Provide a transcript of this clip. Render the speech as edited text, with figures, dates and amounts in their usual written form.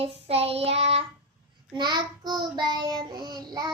యేసయ్యా, నాకు భయమేలా.